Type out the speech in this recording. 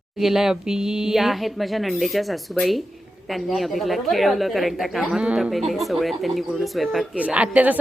गेलाय अभि. या आहेत माझ्या नंडेच्या सासूबाई. त्यांनी अबीरला खेळवलं, कारण त्या कामात होता पहिले. सवळ्यात त्यांनी पूर्ण स्वयंपाक केला. आत्याचा.